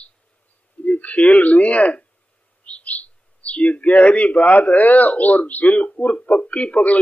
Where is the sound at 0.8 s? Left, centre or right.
Left.